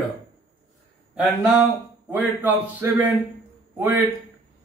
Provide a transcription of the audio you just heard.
And now weight of 7, weight.